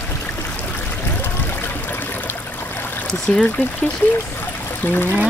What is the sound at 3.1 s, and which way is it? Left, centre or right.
Speech, centre.